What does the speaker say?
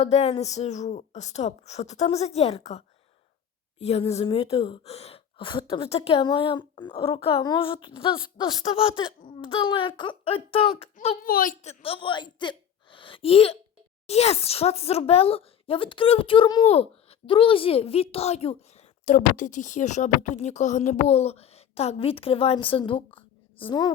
Години сижу. А стоп, що то там за дірка? Я не замітив. А що там таке? Моя рука може тут доставати далеко. А так, давайте, давайте. І yes, що це зробило? Я відкрив тюрму. Друзі, вітаю! Треба бути тихіше, аби тут нікого не було. Так, відкриваємо сундук. Знову.